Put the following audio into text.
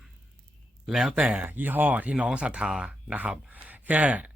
แล้วแต่ยี่ห้อที่น้องศรัทธานะครับ แค่